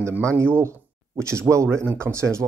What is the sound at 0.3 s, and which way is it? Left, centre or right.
Speech, right.